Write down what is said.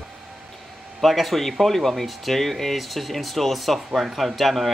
But I guess what you probably want me to do is to install the software and kind of demo